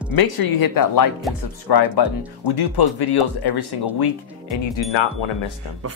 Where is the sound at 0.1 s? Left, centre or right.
Left.